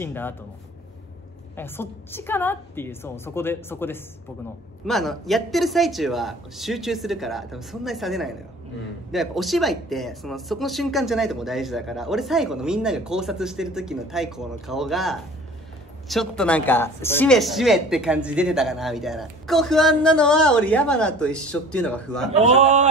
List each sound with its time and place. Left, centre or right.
0.0 s a woman's voice: centre
1.6 s a woman's voice: centre
22.3 s speech: centre